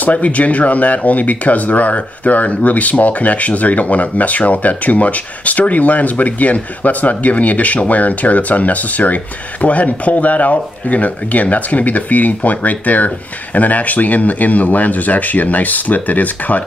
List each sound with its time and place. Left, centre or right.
0.0 s speech: left